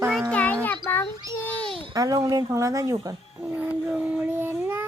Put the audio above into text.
แม่จ๋าอย่าบังที่ อ่ะโรงเรียนของเราน่าอยู่ก่อน โรงเรียนน่า